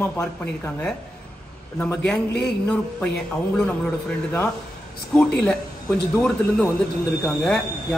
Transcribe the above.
Park பண்ணியிருக்காங்க. நம்ம கேங்லேயே இன்னொரு பையன், அவங்களும் நம்மளோட ஃப்ரெண்டு தான், ஸ்கூட்டியில் கொஞ்சம் தூரத்துலேருந்து வந்துட்டு இருந்திருக்காங்க.